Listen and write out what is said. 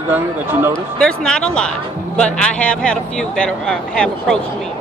Down here that you noticed? There's not a lot, but I have had a few that have approached me.